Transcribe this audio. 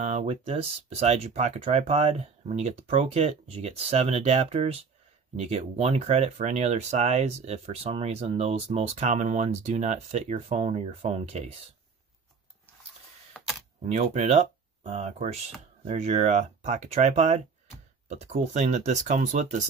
with this, besides your pocket tripod, when you get the ProKit, you get 7 adapters, and you get 1 credit for any other size if for some reason those most common ones do not fit your phone or your phone case. When you open it up, of course, there's your pocket tripod. But the cool thing that this comes with, this